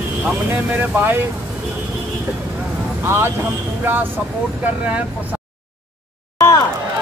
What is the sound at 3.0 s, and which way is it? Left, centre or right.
Speech, right.